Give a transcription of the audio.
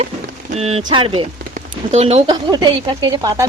ছাড়বে। তো নৌকা বলতে এই পাশে যে পাতা।